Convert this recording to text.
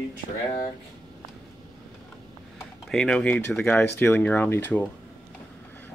Track. Pay no heed to the guy stealing your Omni tool.